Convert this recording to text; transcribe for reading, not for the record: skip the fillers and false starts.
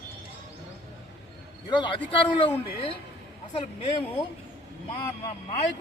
ఈరోజు అధికారంలో ఉండి అసలు మేము మా నాయకుడు.